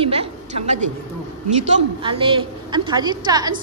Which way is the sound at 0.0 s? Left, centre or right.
Centre.